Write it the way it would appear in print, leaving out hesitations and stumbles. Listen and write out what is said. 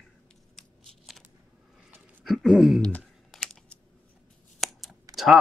Top